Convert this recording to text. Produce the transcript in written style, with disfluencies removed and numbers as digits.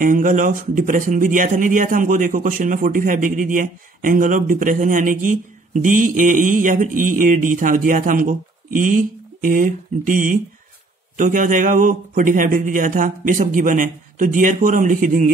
Angle of depression भी दिया था, नहीं दिया था हमको? देखो क्वेश्चन में 45 डिग्री दिया है। Angle of depression यानी कि DAE या फिर EAD था, दिया था हमको EAD, तो क्या हो जाएगा वो 45 डिग्री दिया था, ये सब गिवन है। तो देयरफॉर हम लिख देंगे।